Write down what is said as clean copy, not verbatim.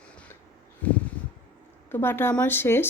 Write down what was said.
তো বাটা আমার শেষ।